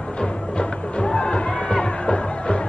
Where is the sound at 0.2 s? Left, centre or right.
Left.